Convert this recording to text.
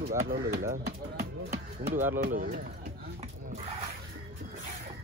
வேற லெவலில் இருக்குல்ல? துண்டு வேற லெவலில் இருக்குது.